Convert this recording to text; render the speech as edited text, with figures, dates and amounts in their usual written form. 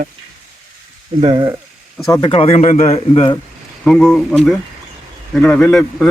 இந்த சத்துக்கள் அதிகம் இந்த நுங்கு வந்து எங்களோட வெள்ளை.